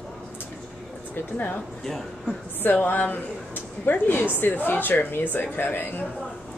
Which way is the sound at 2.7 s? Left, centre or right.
Left.